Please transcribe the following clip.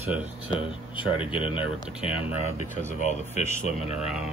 To try to get in there with the camera because of all the fish swimming around.